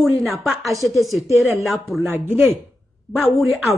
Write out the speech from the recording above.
N'a pas acheté ce terrain-là pour la Guinée. Bah Oury a